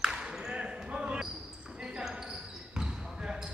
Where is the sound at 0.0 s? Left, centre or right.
Centre.